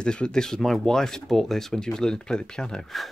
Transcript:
This was my wife bought this when she was learning to play the piano.